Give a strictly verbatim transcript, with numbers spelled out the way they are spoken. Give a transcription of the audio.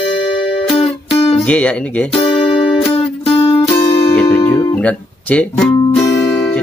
G ya, ini G. G tujuh, kemudian C, C.